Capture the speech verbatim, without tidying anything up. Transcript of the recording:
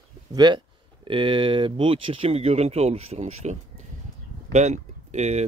Ve e, bu çirkin bir görüntü oluşturmuştu. Ben e,